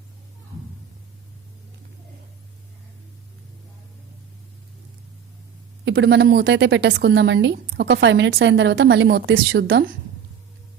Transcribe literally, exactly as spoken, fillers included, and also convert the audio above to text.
ఇప్పుడు మనం మూత అయితే పెట్టేసుకుందామండి. ఒక ఫైవ్ మినిట్స్ అయిన తర్వాత మళ్ళీ మూత తీసి చూద్దాం.